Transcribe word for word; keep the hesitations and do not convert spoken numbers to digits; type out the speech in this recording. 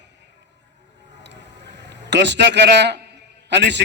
कष्ट करा आणि.